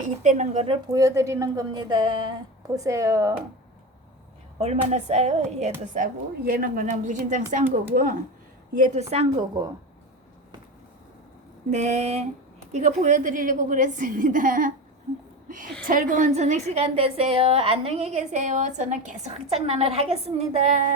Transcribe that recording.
이때는 거를 보여드리는 겁니다. 보세요. 얼마나 싸요? 얘도 싸고 얘는 그냥 무진장 싼 거고 얘도 싼 거고. 네, 이거 보여드리려고 그랬습니다. 즐거운 저녁 시간 되세요. 안녕히 계세요. 저는 계속 흑장난을 하겠습니다.